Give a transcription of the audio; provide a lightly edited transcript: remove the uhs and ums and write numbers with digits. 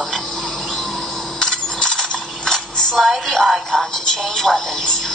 Slide the icon to change weapons.